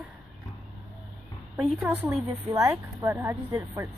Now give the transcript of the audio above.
But you can also leave it if you like, but I just did it for